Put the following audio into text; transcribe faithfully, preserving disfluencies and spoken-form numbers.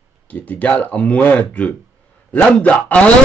qui est égal à moins deux. Lambda un.